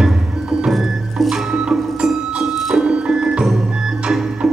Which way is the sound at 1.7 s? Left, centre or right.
Centre.